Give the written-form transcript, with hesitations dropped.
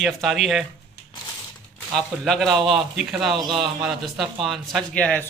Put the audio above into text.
ये अफ्तारी है, आपको लग रहा होगा, दिख रहा होगा हमारा दस्तरख़्वान सज गया है।